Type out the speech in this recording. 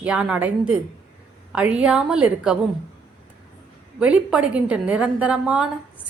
யான் அடைந்து அழியாமல் இருக்கவும் வெளிப்படுகின்ற நிரந்தரமான.